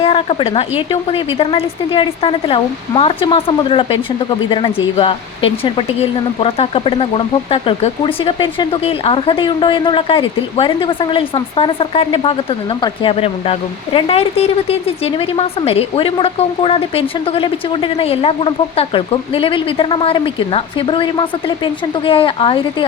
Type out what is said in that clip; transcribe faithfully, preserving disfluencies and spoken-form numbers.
തയ്യാറാക്കപ്പെടുന്ന ഏറ്റവും പുതിയ വിതരണ ലിസ്റ്റിന്റെ അടിസ്ഥാനത്തിലാവും മാർച്ച് മാസം മുതലുള്ള പെൻഷൻ തുക വിതരണം ചെയ്യുക. പെൻഷൻ പട്ടികയിൽ നിന്നും പുറത്താക്കപ്പെടുന്ന ഗുണഭോക്താക്കൾക്ക് കുടിശ്ശിക പെൻഷൻ തുകയിൽ അർഹതയുണ്ടോ എന്നുള്ള കാര്യത്തിൽ വരും ദിവസങ്ങളിൽ സംസ്ഥാന സർക്കാരിന്റെ ഭാഗത്തു നിന്നും പ്രഖ്യാപനമുണ്ടാകും. രണ്ടായിരത്തി ഇരുപത്തിയഞ്ച് ജനുവരി മാസം വരെ ഒരു മുടക്കവും കൂടാതെ പെൻഷൻ തുക ലഭിച്ചുകൊണ്ടിരുന്ന എല്ലാ ഗുണഭോക്താക്കൾക്കും നിലവിൽ വിതരണം ആരംഭിക്കുന്ന ഫെബ്രുവരി മാസത്തിലെ പെൻഷൻ തുകയായ ആയിരത്തി.